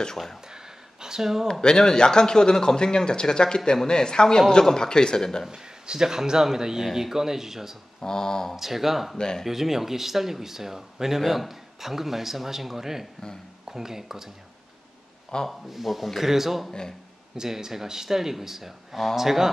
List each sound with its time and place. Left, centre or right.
1.0 s speech: centre
1.5 s speech: centre
5.5 s speech: centre
8.0 s speech: centre
8.5 s speech: centre
15.3 s speech: centre
15.7 s a man's voice: centre